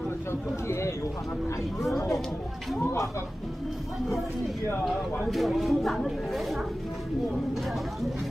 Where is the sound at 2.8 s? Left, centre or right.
Left.